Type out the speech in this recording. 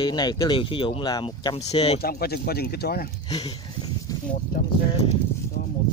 Này cái liều sử dụng là 100C. 100, coi chừng cái chó nha. 100C cho.